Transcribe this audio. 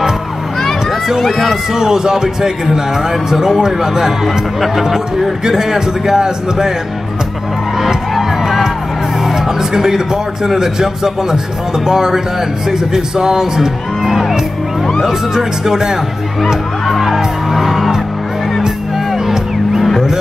That's the only kind of solos I'll be taking tonight, all right? So don't worry about that. You're in good hands with the guys in the band. I'm just going to be the bartender that jumps up on the bar every night and sings a few songs and helps the drinks go down. But